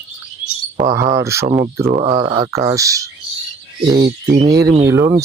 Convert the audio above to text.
পাহাড়, সমুদ্র আর আকাশ, এই তিনের মিলন।